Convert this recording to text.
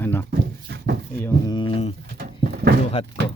Ano, yung buhat ko.